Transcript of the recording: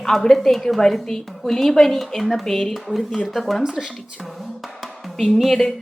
അവിടത്തേക്ക് വരുത്തി കുലീപനി എന്ന പേരിൽ ഒരു തീർത്ഥക്കുളം സൃഷ്ടിച്ചു. പിന്നീട്